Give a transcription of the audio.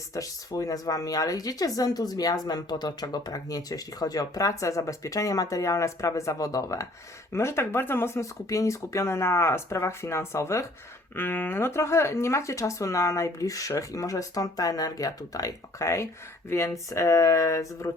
Też spójne z Wami, ale idziecie z entuzjazmem po to, czego pragniecie, jeśli chodzi o pracę, zabezpieczenie materialne, sprawy zawodowe. I może tak bardzo mocno skupieni, skupione na sprawach finansowych, no trochę nie macie czasu na najbliższych i może stąd ta energia tutaj, ok? Więc zwróćcie